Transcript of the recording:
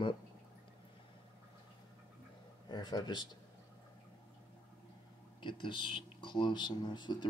Up. Or if I just get this close enough with the